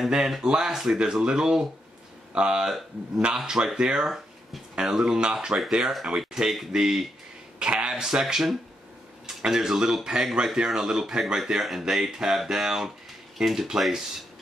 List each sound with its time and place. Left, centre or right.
0.4 s speech: centre
6.4 s speech: centre
6.7 s speech: centre
7.5 s a sound: right
7.9 s speech: centre